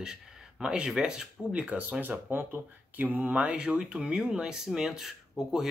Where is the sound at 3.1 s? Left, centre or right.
Right.